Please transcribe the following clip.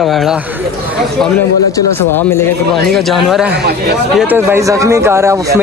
हमने बोला चलो सवाब मिलेगा, कुर्बानी का जानवर है ये तो भाई ज़ख्मी कर रहा है।